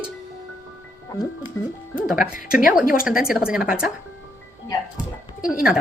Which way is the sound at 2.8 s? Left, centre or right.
Left.